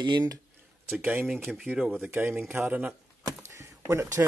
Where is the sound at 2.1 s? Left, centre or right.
Right.